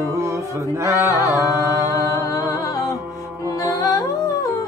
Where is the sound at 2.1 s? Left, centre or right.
Left.